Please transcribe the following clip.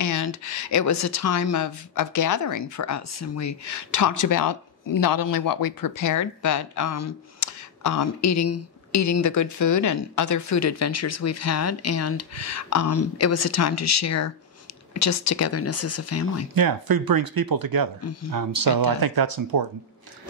And it was a time of gathering for us. And we talked about not only what we prepared, but eating the good food and other food adventures we've had. And it was a time to share just togetherness as a family. Yeah, food brings people together. So I think that's important.